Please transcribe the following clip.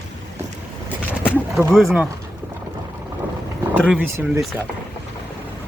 Ну, приблизно 3,80.